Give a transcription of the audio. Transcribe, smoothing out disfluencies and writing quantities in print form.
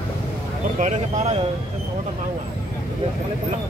Korbane sing parah ya sing motor mau.